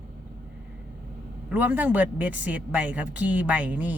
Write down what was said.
รวมทั้งเบิดเบ็ดเสร็จใบขับขี่ใบนี่